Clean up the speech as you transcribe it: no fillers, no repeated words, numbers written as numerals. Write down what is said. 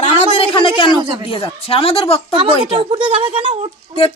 আমাদের এখানে কেন উপর দিয়ে যাচ্ছে? আমাদের বক্তব্য এটা। উপর দিয়ে যাবে কেন?